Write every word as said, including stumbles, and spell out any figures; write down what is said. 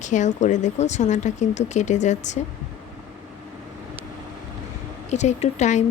খেয়াল করে দেখো, ছানাটা কিন্তু কেটে যাচ্ছে। এটা একটু টাইম।